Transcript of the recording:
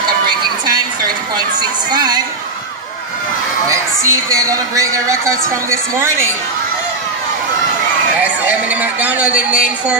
Breaking time, 30.65. Let's see if they're going to break the records from this morning. That's Emily McDonald in lane 4.